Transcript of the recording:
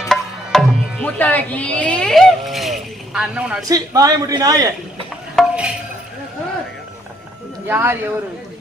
முத்தழகி அண்ணன். சீ, வாய முட்டி நாயே. யார் எவரு?